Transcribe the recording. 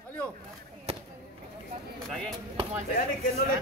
Está bien, vamos al centro.